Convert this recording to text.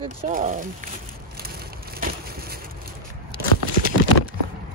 At y'all.